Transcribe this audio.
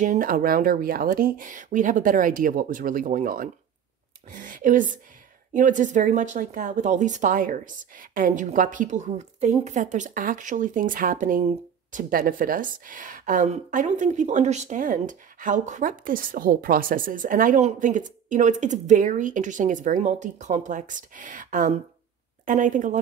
Around our reality, we'd have a better idea of what was really going on. It was, you know, it's just very much like with all these fires, and you've got people who think that there's actually things happening to benefit us. I don't think people understand how corrupt this whole process is. And I don't think it's, you know, it's very interesting. It's very multi-complexed. And I think a lot